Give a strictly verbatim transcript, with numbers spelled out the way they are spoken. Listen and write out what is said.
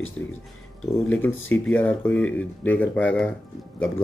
इस तरीके से। तो लेकिन C P R कोई नहीं कर पाएगा। अब।